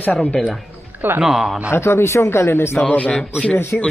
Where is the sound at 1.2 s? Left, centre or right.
Centre.